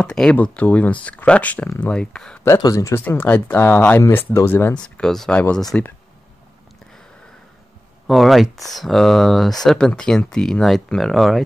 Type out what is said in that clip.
Able to even scratch them. Like, that was interesting. I missed those events because I was asleep. Alright, SerpenTNT Nightmare. Alright,